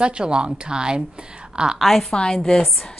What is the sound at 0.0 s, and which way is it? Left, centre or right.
A woman's voice, centre.